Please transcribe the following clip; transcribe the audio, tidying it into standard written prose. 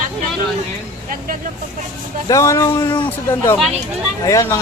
Dagdag lang pagpalit bugas. Dong, anong sudan dong? Ayan mga.